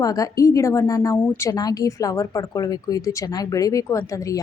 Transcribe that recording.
ಈ ಗಿಡವನ್ನು ನಾವು ಚೆನ್ನಾಗಿ ಫ್ಲವರ್ ಪಡ್ಕೊಳ್ಬೇಕು, ಇದು ಚೆನ್ನಾಗಿ ಬೆಳಿಬೇಕು ಅಂತಂದರೆ.